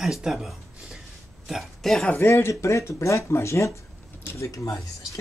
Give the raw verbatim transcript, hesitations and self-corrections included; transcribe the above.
Mas tá bom. Tá. Terra verde, preto, branco, magenta. Deixa eu ver o que mais. Acho que